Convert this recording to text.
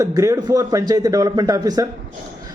Grade 4 panchayat development officer.